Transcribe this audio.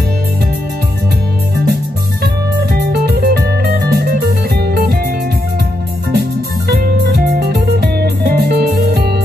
(no speech)